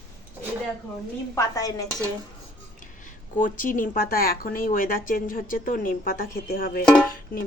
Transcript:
এই দেখো নিম পাতা এনেছে, কচি নিম পাতা। এখন এই ওয়েদার চেঞ্জ হচ্ছে তো নিম পাতা খেতে হবে। নিম।